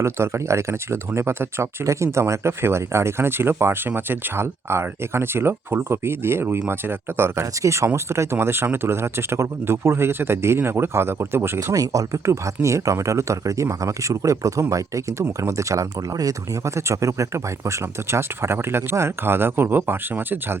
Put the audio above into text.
আলুর তরকারি, আর এখানে ছিল ধনে পাতার চপ ছিল, এটা কিন্তু আমার একটা ফেভারিট। আর এখানে ছিল পার্শে মাছের ঝাল, আর এখানে ছিল ফুলকপি দিয়ে রুই মাছের একটা তরকারি। আজকে সমস্তটাই তোমাদের সামনে তুলে ধরার চেষ্টা করবো। দুপুর হয়ে গেছে, তাই দেরি না করে খাওয়া দাওয়া করতে বসে গেছি। আমি অল্প একটু ভাত নিয়ে টমেটো আলুর তরকারি দিয়ে মাখামাখি শুরু করে প্রথম বাইটটাই কিন্তু মুখের মধ্যে চালান করলাম। পরে ধনিয়া পাতার চপের উপরে একটা বাইট বসলাম, তো জাস্ট ফাটাফাটি লাগবে। আর খাওয়া দাওয়া করবো পার্শে মাছের ঝাল।